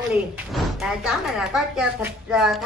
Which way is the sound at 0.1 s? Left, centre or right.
Centre.